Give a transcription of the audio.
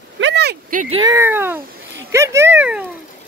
Midnight. Good girl. Good girl.